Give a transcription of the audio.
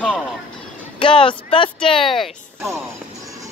Ghostbusters!